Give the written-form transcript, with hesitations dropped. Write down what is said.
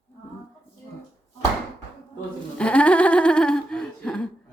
또 찍는 거야. 그렇지.